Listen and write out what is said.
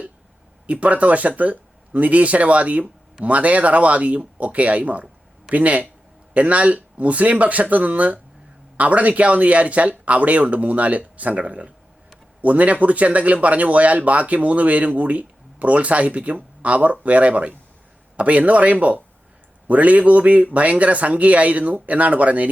ഇപ്പുറത്തെ വശത്ത് നിരീശ്വരവാദിയും മതേതരവാദിയും ഒക്കെയായി മാറും. പിന്നെ എന്നാൽ മുസ്ലിം പക്ഷത്ത് നിന്ന് അവിടെ നിൽക്കാമെന്ന് വിചാരിച്ചാൽ അവിടെയുണ്ട് 3-4 സംഘടനകൾ. ഒന്നിനെക്കുറിച്ച് എന്തെങ്കിലും പറഞ്ഞു പോയാൽ ബാക്കി 3 പേരും കൂടി പ്രോത്സാഹിപ്പിക്കും, അവർ വേറെ പറയും. അപ്പോൾ എന്ന് പറയുമ്പോൾ മുരളി ഗോപി ഭയങ്കര സംഘിയായിരുന്നു എന്നാണ് പറയുന്നത്.